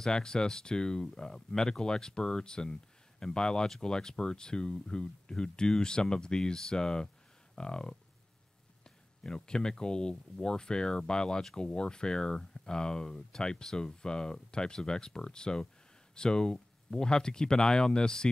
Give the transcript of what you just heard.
Access to medical experts and biological experts who do some of these chemical warfare, biological warfare types of experts. So we'll have to keep an eye on this, see.